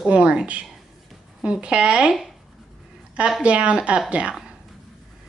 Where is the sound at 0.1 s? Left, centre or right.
Right.